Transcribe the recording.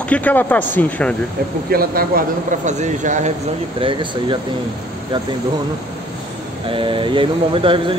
Por que que ela tá assim, Xande? É porque ela tá aguardando para fazer já a revisão de entrega, isso aí já tem dono. E aí no momento da revisão de